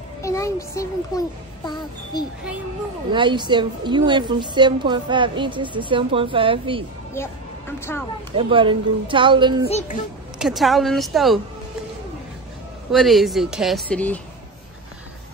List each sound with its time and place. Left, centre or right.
0.2 s a child's voice: centre
3.1 s a woman's voice: centre
7.9 s speech: centre
8.4 s a woman's voice: centre
9.7 s a child's voice: left
10.4 s speech: centre
12.9 s speech: centre